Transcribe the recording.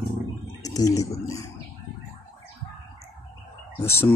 Ito yung likod niya. Sa